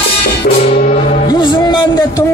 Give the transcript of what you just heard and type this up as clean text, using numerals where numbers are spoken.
이승만 대통령.